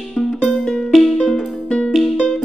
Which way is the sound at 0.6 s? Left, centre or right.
Centre.